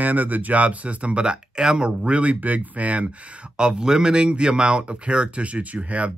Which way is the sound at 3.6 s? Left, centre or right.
Centre.